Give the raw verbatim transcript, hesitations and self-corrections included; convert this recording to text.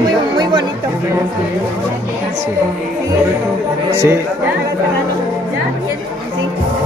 Muy, muy bonito. Sí. Sí. Sí.